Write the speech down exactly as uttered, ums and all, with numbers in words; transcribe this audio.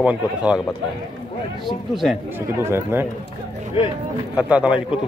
Quanto quanto salário, patrão? cinco mil e duzentos. cinco mil e duzentos, né? Já tá na média de quanto?